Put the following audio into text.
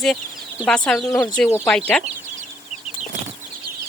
যে বাঁচানোর যে উপায়টা।